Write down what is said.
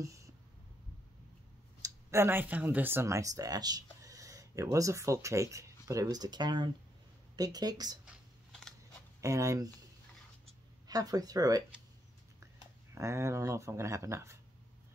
Then I found this in my stash. It was a full cake, but it was the Caron Big Cakes. And I'm halfway through it. I don't know if I'm going to have enough.